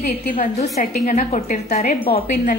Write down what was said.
ರೀತಿ ಒಂದು ಸೆಟ್ಟಿಂಗ್ ಅನ್ನ ಕೊಟ್ಟಿರ್ತಾರೆ. ಬಾಬಿನ್ ನಲ್ಲಿ.